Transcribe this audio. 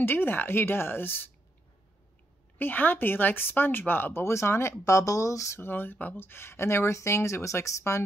Do that. He does. Be happy like SpongeBob. What was on it? Bubbles. It was all these bubbles. And there were things. It was like